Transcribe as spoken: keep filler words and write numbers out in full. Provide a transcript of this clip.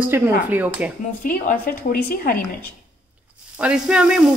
Roasted मूंगफली, okay. मूंगफली और फिर थोड़ी सी हरी मिर्च। और इसमें हमें।